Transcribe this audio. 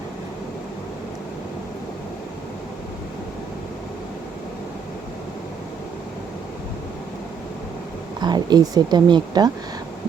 আর এই সাইডে আমি একটা